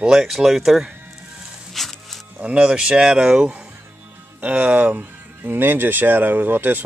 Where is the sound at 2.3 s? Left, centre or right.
Right.